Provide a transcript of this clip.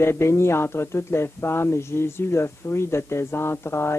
Es bénie entre toutes les femmes, et Jésus, le fruit de tes entrailles,